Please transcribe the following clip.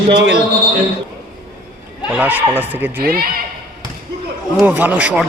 জুয়েল, পলাশ, পলাশ থেকে জুয়েল, ও ভালো শট।